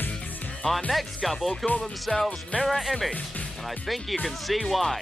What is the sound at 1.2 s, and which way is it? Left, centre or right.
Music, centre.